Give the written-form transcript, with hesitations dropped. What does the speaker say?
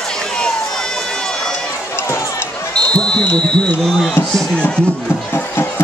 Brackam with the carry, that'll bring up 2nd and 3.